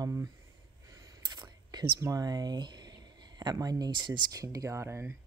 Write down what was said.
Because at my niece's kindergarten,